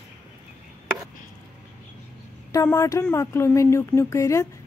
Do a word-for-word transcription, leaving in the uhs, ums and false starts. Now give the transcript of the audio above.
टमाटरन मۄکلو مےٚ نیُک نیُک کٔرِتھ۔